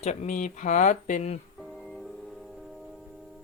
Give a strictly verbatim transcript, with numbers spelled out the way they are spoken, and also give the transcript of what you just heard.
จะมี part เป็น